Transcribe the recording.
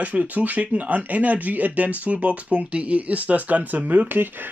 Beispiel zuschicken an energy@dancetoolbox.de ist das Ganze möglich.